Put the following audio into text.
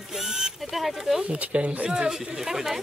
Je to to? Počkej.